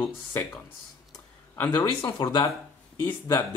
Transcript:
Seconds. And the reason for that is that